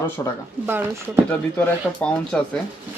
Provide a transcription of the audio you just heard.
1200 টাকা। 1200। এটার ভিতরে একটা পাউঞ্চ আছে।